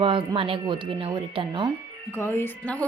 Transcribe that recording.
ಮನೆಗೆ ಹೋದ್ವಿ ನಾವು ರಿಟನ್ನು. ಗಾಯ್ಸ್, ನಾವು.